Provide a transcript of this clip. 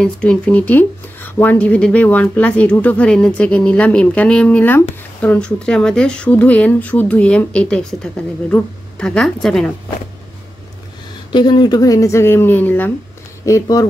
Tends to infinity one divided by one plus এই root over N এর জায়গায় নিলাম এম। কেন এম নিলাম? কারণ সূত্রে আমাদের শুধু এন, শুধু এম এই টাইপসে থাকা যাবে, রুট থাকা যাবে না। তো এখানে root over N এর জায়গায় এম নিয়ে নিলাম। এরপর।